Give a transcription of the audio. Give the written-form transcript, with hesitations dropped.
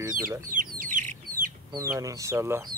Büyüdüler. Bunlar inşallah.